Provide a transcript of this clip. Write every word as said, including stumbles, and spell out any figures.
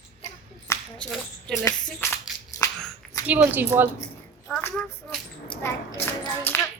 চল, চলে এসছি। কি বলছিস বল? আমার।